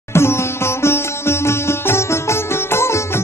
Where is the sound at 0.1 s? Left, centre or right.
Left.